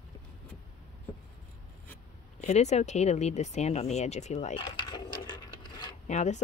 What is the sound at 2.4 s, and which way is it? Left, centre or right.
Speech, left.